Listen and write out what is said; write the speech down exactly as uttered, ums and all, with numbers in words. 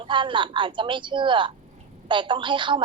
ท่านน่ะอาจจะไม่เชื่อ แต่ต้องให้เข้ามา